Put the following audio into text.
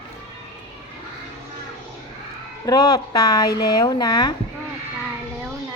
รอดตายแล้วนะ รอดตายแล้วนะ